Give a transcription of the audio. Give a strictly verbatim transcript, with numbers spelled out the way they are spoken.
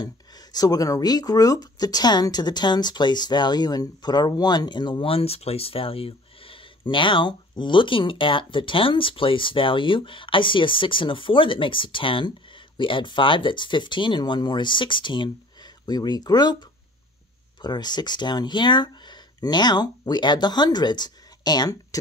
So we're gonna regroup the ten to the tens place value and put our one in the ones place value. Now, looking at the tens place value, I see a six and a four that makes a ten. We add five, that's fifteen, and one more is sixteen. We regroup, put our six down here. Now we add the hundreds, and to